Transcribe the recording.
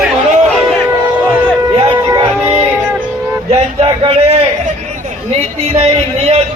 म्हणून या ठिकाणी ज्यांच्याकडे नीती नाही, नियत.